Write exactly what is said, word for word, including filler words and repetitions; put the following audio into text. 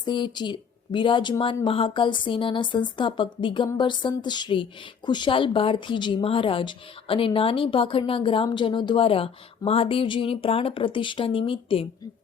બિરાજમાન મહાકાલ સેનાના સંસ્થાપક દિગંબર સંત શ્રી ખુશાલ ભારતીજી મહારાજ અને નાની ભાખરના ગ્રામજનો દ્વારા મહાદેવજીની પ્રાણ પ્રતિષ્ઠા નિમિત્તે.